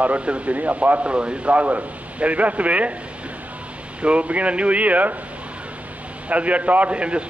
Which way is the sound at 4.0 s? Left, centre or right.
Right.